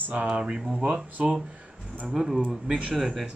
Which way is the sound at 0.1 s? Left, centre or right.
Right.